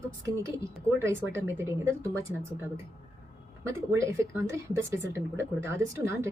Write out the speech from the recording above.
ಸ್ಕಿನ್ನಿಗೆ ಈ cold rice water method ಏನಿದೆ, ಅದು ತುಂಬ ಚೆನ್ನಾಗಿ ಸೂಟ್ ಆಗುತ್ತೆ ಮತ್ತು ಒಳ್ಳೆ ಎಫೆಕ್ಟ್, ಅಂದರೆ ಬೆಸ್ಟ್ ರಿಸಲ್ಟನ್ನು ಕೂಡ ಕೊಡುತ್ತೆ. ಆದಷ್ಟು ನಾನು.